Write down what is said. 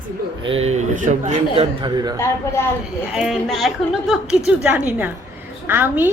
এই সব গ্রিন কার্ডধারীরা। তারপরে আর না, এখনো তো কিছু জানি না আমি।